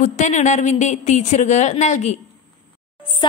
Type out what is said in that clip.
പുത്തനുണർവിന്റെ തീച്ചിറകുകൾ നൽകി.